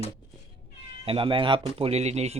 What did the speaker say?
Ay mamayang hapon po lilinisin.